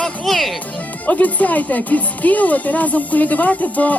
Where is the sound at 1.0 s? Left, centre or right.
Left.